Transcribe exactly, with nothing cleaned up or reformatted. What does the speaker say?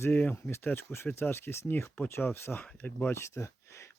В містечку Швейцарський сніг почався, як бачите.